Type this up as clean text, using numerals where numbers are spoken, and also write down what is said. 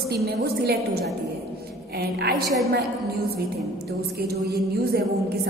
Team में वो select हो जाती है। And I share my news with him. तो उसके जो ये न्यूज़ है वो उनके साथ।